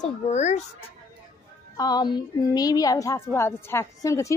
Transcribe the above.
The worst, maybe I would have to go out to text him because he